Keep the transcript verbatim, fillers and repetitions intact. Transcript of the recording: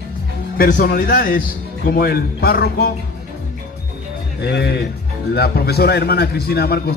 Personalidades como el párroco, eh, la profesora hermana Cristina Marcos.